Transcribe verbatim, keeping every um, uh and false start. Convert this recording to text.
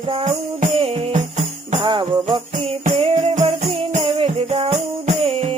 जाऊ दे. भाव भक्ती पेढ बर्फी नैवेद्य जाऊ दे.